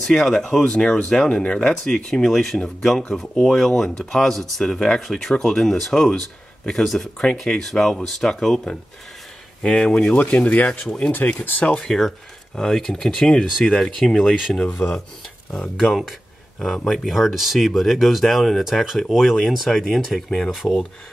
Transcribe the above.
See how that hose narrows down in there? That's the accumulation of gunk of oil and deposits that have actually trickled in this hose because the crankcase valve was stuck open. And when you look into the actual intake itself here, you can continue to see that accumulation of gunk. Might be hard to see, but it goes down and it's actually oily inside the intake manifold.